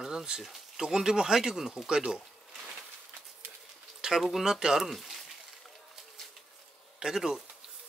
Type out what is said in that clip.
あれなんですよ。どこにでも生えてくるの、北海道。大木になってあるの。だけど。